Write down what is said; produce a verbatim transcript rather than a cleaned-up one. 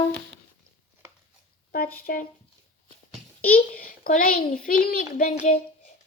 Patrzcie. I kolejny filmik będzie.